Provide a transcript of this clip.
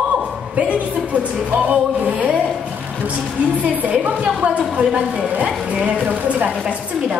Madness 포즈. 예. 역시 인센스 앨범명과 좀 걸맞는, 예, 그런 포즈가 아닐까 싶습니다.